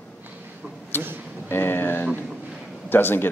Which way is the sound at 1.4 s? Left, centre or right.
Left.